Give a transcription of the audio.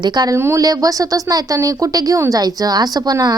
कारण मुले बसतच नाहीत आणि कुठे घेऊन जायचं असं पण.